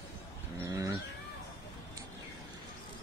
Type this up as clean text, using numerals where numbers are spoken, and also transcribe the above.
(no speech)